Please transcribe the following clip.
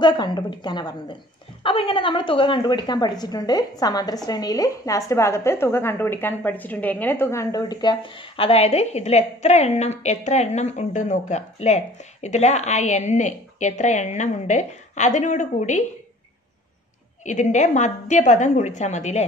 തുക കണ്ടുപിടിക്കാനാണ് പറഞ്ഞത്. അപ്പോൾ ഇങ്ങനെ നമ്മൾ തുക കണ്ടുപിടിക്കാൻ പഠിച്ചിട്ടുണ്ട്. സമാന്തര ശ്രേണിയിൽ ലാസ്റ്റ് ഭാഗത്ത് തുക കണ്ടുപിടിക്കാൻ പഠിച്ചിട്ടുണ്ട്. എങ്ങനെ തുക കണ്ടുപിടിക്കുക? അതായത് ഇതിൽ എത്ര എണ്ണം ഉണ്ട് നോക്കുക അല്ലേ. ഇതിൽ ആ എൻ എത്ര എണ്ണമുണ്ട് അതിനോട് കൂടി ഇതിന്റെ മധ്യപദം ഗുണിച്ചാൽ മതി അല്ലേ.